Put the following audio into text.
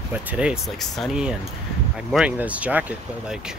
But today it's like sunny and I'm wearing this jacket, but like